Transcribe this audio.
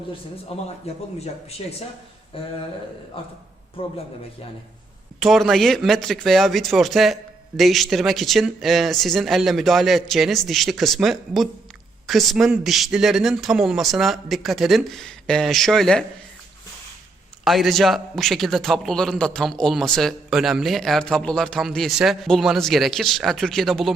Yapabilirsiniz ama yapılmayacak bir şeyse artık problem demek yani. Tornayı metrik veya Whitworth'e değiştirmek için sizin elle müdahale edeceğiniz dişli kısmı. Bu kısmın dişlilerinin tam olmasına dikkat edin. Şöyle, ayrıca bu şekilde tabloların da tam olması önemli. Eğer tablolar tam değilse bulmanız gerekir. Yani Türkiye'de bulun.